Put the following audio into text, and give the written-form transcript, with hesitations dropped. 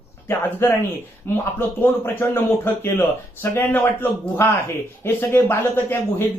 त्या अजगराने आपलं तोंड प्रचंड मोठं केलं. सगळ्यांना वाटलं गुहा आहे. हे सगळे बालक त्या गुहेत.